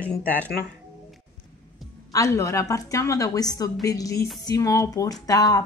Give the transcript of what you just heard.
All'interno. Allora, partiamo da questo bellissimo porta.